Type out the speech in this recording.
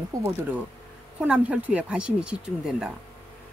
후보들의 호남 혈투에 관심이 집중된다.